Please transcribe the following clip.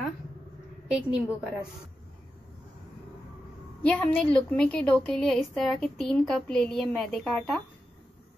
एक नींबू का रस। ये हमने लुकमे के डो के लिए इस तरह के 3 कप ले लिए मैदे का आटा।